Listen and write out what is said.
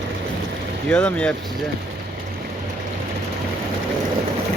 Diyorum ya hep size.